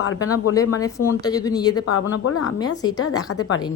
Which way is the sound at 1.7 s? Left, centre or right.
Left.